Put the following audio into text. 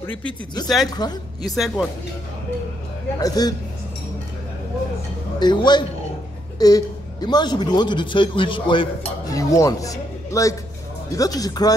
Repeat it. You said crime? You said what? I said a wife, a man should be the one to decide which wife he wants. Like, is that just a crime?